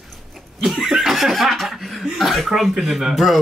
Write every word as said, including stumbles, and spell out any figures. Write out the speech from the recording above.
A crumping in that. Bro.